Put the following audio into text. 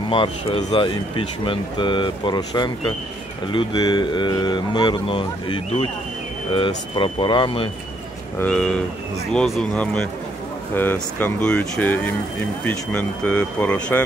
Марш за імпічмент Порошенка. Люди мирно йдуть з прапорами, з лозунгами, скандуючи імпічмент Порошенка.